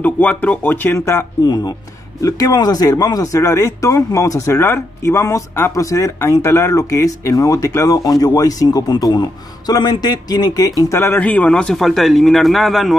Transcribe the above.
481. ¿Qué vamos a hacer? Vamos a cerrar esto, vamos a cerrar y vamos a proceder a instalar lo que es el nuevo teclado One UI 5.1. Solamente tiene que instalar arriba, no hace falta eliminar nada, no